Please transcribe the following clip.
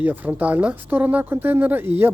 Є фронтальна сторона контейнера і є.